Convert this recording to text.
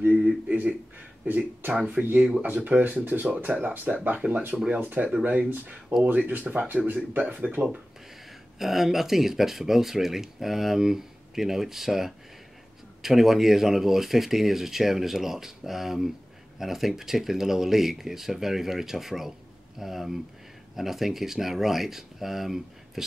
Is it time for you as a person to sort of take that step back and let somebody else take the reins, or was it just the fact it was better for the club? I think it's better for both, really. You know, it's 21 years on a board, 15 years as chairman is a lot, and I think particularly in the lower league, it's a very, very tough role. And I think it's now right for